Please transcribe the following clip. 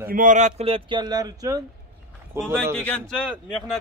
Imorat qilayotganlar uchun qo'ldan kelgancha mehnat.